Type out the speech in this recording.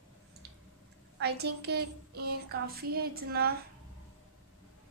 I think ये काफ़ी है इतना।